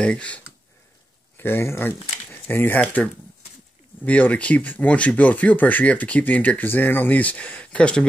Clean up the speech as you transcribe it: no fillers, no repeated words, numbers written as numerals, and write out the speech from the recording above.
Okay, and you have to be able to keep, once you build fuel pressure, you have to keep the injectors in. On these custom